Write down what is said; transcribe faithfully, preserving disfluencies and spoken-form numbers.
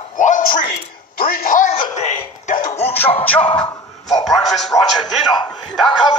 One tree, three times a day, that's the woodchuck chuck. For breakfast, lunch, and dinner. That comes.